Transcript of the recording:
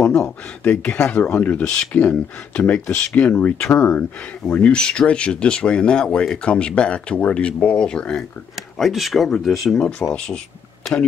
Well, no, they gather under the skin to make the skin return. And when you stretch it this way and that way, it comes back to where these balls are anchored. I discovered this in Mudfossils 10